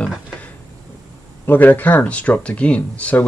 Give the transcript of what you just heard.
Look at our current, it's dropped again. So